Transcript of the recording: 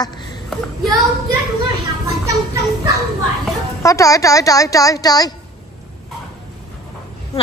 Vô chết luôn á mẹ Ngọc, mà trong trong trong hoài á. Thôi trời trời trời trời trời.